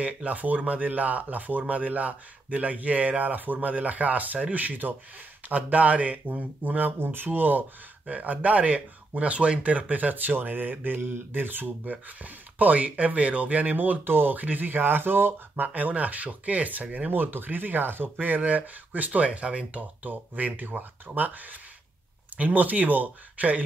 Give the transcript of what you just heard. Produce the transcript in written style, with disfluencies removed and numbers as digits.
La forma della ghiera, la forma della cassa, è riuscito a dare una sua interpretazione del sub. Poi è vero, viene molto criticato, ma è una sciocchezza, viene molto criticato per questo ETA 28-24, ma il motivo, cioè.